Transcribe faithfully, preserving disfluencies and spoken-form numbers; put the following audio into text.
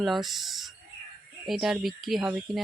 Loss. এটা আর বিক্রি হবে কিনা।